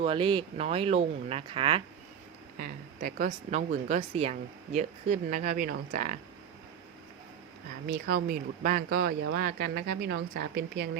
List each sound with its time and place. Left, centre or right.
0.0 s speech: right
2.6 s a woman's voice: right
7.9 s a woman's voice: right